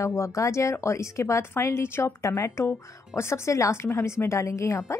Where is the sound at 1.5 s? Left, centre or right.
Left.